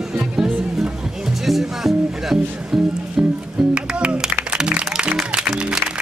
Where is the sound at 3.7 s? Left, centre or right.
Centre.